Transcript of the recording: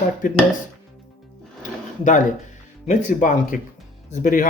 Так, під низ. Далі ми ці банки зберігаємо.